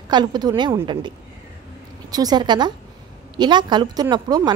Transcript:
కలుపుతూనే ఉండండి. చూశారు కదా, ఇలా కలుపుతున్నప్పుడు.